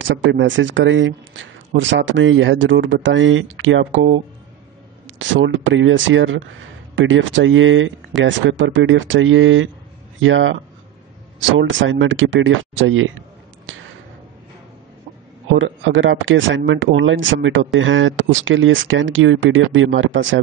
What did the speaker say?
पे मैसेज करें और साथ में यह ज़रूर बताएं कि आपको sold previous year PDF चाहिए, gas paper PDF चाहिए या सोल्ड असाइनमेंट की पीडीएफ चाहिए। और अगर आपके assignment online submit होते हैं तो उसके लिए स्कैन की हुई पीडीएफ भी हमारे पास।